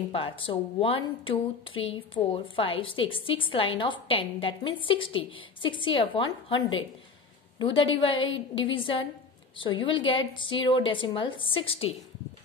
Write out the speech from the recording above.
Part. So 1, 2, 3, 4, 5, 6, 6 line of 10, that means 60. 60 upon 100. Do the division. So you will get 0.60.